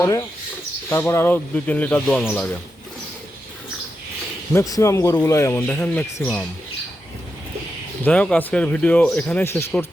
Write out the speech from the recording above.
পরে তারপর আরও 2-3 লিটার দোয়ানো লাগে। ম্যাক্সিমাম গরুগুলো এমন দেখেন, ম্যাক্সিমাম। যাই হোক, আজকের ভিডিও এখানেই শেষ।